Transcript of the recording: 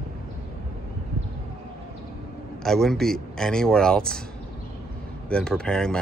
I wouldn't be anywhere else than preparing my